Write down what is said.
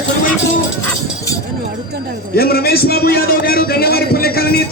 కుడివైపు ఎం రమేష్ బాబు యాదవ్ గారు, గన్నవారిపల్లె కాలనీ.